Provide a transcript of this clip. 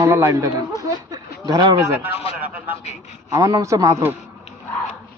লাইনটা দেন, ধরার বাজার। আমার নাম হচ্ছে মাধব।